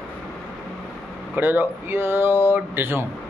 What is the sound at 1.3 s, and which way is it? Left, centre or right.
Speech, right.